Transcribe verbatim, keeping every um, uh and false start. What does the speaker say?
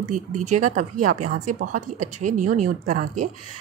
दीजिएगा, तभी आप यहाँ से बहुत ही अच्छे न्यू न्यू तरह के।